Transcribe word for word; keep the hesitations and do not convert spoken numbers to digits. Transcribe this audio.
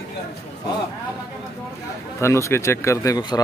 थन उसके चेक करते हैं, कोई ख़राब।